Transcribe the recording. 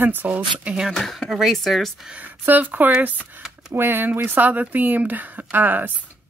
Pencils and erasers. So of course, when we saw the themed